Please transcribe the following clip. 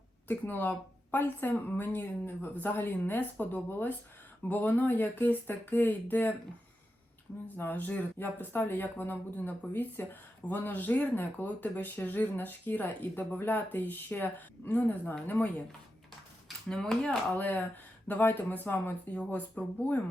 Тикнула пальцем, мені взагалі не сподобалось, бо воно якесь таке йде, не знаю, жир. Я представлю, як воно буде на повіці. Воно жирне, коли у тебе ще жирна шкіра і додати ще, ну не знаю, не моє. Не моє, але давайте ми з вами його спробуємо.